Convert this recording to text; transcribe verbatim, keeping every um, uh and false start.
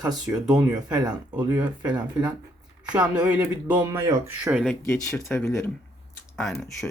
Kasıyor, donuyor falan oluyor falan filan. Şu anda öyle bir donma yok. Şöyle geçirtebilirim. Aynen şöyle.